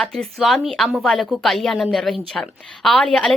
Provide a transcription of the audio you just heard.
రాత్రి స్వామి అమ్మవార్లకు కళ్యాణం నిర్వహించారు. ఆలయ.